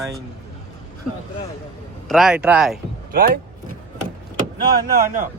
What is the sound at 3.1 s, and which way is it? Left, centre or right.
Speech, right.